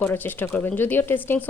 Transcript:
করার চেষ্টা করবেন। যদিও টেস্টিং।